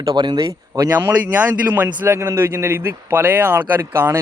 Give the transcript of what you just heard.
കേട്ടോ പറയുന്നത്. അപ്പോൾ ഞാൻ ഇതിൽ മനസ്സിലാക്കണമെന്ന് വെച്ചിട്ടുണ്ടെങ്കിൽ ഇത് പല ആൾക്കാർ കാണും.